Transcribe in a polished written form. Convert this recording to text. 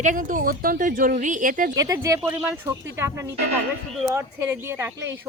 এটা কিন্তু অত্যন্ত জরুরি। এতে এতে যে পরিমাণ শক্তিটা আপনার নিতে পারবেন, শুধু রড ছেড়ে দিয়ে রাখলে এই।